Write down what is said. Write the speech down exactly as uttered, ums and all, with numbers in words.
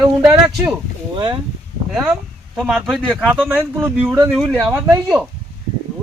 ઊંડા રાખશું. ઓવે. એમ તો માર ભાઈ દેખાતો નહીં ને, પેલું દીવડો ને એવું લેવા જ નહીં જો. એવું.